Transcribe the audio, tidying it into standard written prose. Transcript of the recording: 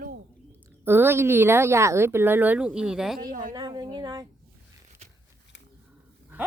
เอออีหลีแล้วยาเอ้ยเป็นร้อยร้อยๆลูกอีหลีได้ หันหน้ามาอย่างนี้หน่อย